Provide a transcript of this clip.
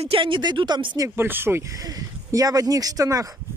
Я не дойду, там снег большой. Я в одних штанах.